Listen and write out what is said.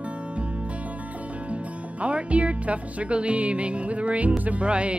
Our ear tufts are gleaming with rings of bright.